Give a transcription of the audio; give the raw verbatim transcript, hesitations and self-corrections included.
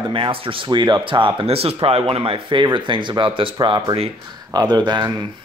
The master suite up top, and this is probably one of my favorite things about this property, other than